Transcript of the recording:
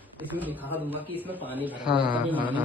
इसमें दिखा दूंगा कि इसमें पानी भरा हुआ है।